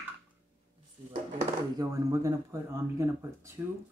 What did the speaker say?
See right there. There you go. And we're gonna put you're gonna put 2.